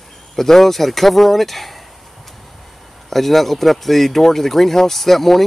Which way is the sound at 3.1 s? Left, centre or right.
Centre.